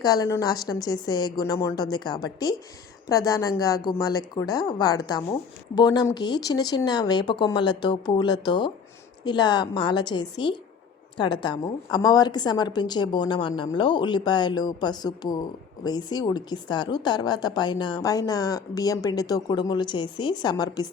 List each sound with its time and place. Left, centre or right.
0.0 s a woman's voice: centre